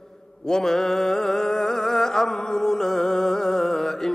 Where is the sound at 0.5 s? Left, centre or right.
Centre.